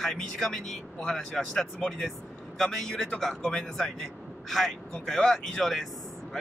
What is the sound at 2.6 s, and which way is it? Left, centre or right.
A man's voice, centre.